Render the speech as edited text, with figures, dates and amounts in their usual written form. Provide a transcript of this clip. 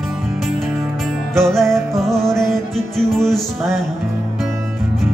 All that boy had to do was smile.